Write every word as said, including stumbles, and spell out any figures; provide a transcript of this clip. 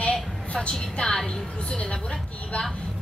È facilitare l'inclusione lavorativa.